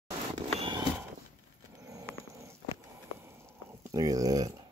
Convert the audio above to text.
Look at that.